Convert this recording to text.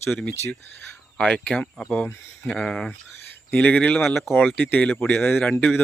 ഒരുമിച്ച് അയക്കാം. അപ്പോൾ നീലഗിരിയിൽ നല്ല ക്വാളിറ്റി തേയിലപ്പൊടി, അതായത് രണ്ട് വിധം.